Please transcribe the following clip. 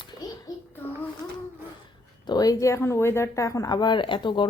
তো এই যে এখন ওয়েদারটা এখন আবার এত গরম।